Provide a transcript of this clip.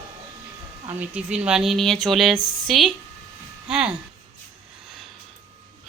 আমি টিফিন বানিয়ে নিয়ে চলে এসেছি। হ্যাঁ।